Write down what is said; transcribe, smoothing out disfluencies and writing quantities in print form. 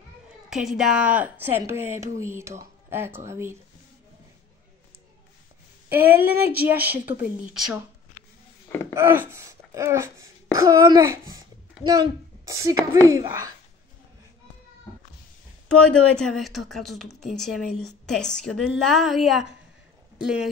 Che ti dà sempre prurito. Ecco, capito? E l'energia ha scelto Pelliccio. Come? Non si capiva. Poi dovete aver toccato tutti insieme il teschio dell'aria, l'energia.